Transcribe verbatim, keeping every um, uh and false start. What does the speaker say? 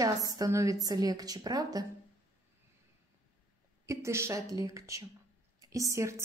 Становится легче, правда? И дышать легче, и сердце.